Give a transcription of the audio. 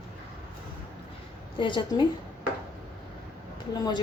त्याच्यात मी मोजी.